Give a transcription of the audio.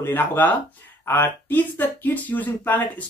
लेना होगा। Teach the kids using Planet.